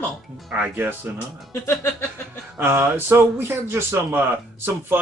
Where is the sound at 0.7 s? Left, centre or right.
Right.